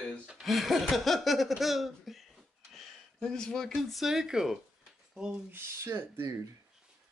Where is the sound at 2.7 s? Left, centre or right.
Centre.